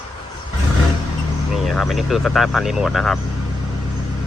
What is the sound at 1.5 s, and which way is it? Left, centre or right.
Speech, centre.